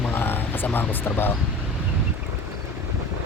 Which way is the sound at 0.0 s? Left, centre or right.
Left.